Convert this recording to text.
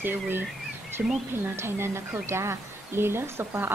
စ့ၪအဝ့ၫ, ယမိဖ့ၪလၩ့ထဲၩ့နၩနခိၪဒၪ, လ့ၩလၧဆၧခွါ